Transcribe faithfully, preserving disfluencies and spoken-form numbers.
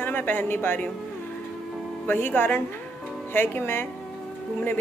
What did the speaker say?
ना मैं पहन नहीं पा रही हूँ। वही कारण है कि मैं घूमने भी।